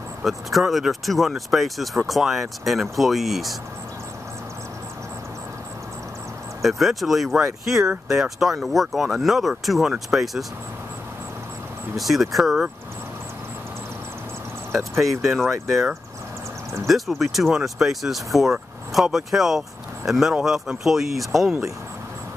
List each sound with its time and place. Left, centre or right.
0.2 s speech: centre
6.6 s speech: centre
12.0 s speech: centre
15.0 s speech: centre
16.8 s speech: centre